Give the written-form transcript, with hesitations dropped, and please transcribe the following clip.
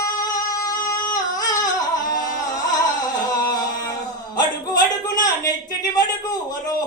అడుగు అడుగున నెత్తిటి మడుగు.